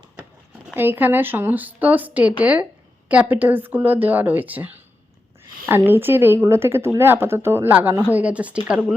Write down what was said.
এইখানে সমস্ত স্টেটের ক্যাপিটালসগুলো দেওয়া রয়েছে, আর নিচের এইগুলো থেকে তুলে আপাতত লাগানো হয়ে গেছে স্টিকারগুলো।